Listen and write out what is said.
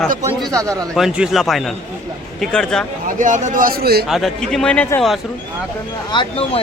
25,000ला. 25ला final. तिकडचा? हा बी आदत वासरू आहे. आता किती महिन्याचा आहे वासरू? हा कमी 8-9 महिने.